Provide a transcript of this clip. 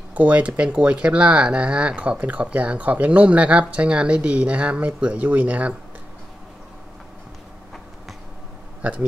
กลวยจะเป็นกลวย Kevlar นะฮะขอบเป็นขอบยางขอบยังนุ่มนะครับใช้งานได้ดีนะฮะไม่เปื่อยยุ่ยนะครับ อาจจะมี